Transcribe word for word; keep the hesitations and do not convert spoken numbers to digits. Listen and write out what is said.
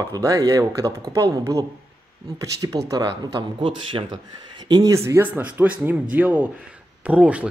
Да, и я его когда покупал, ему было, ну, почти полтора, ну там год с чем-то. И неизвестно, что с ним делал прошлый.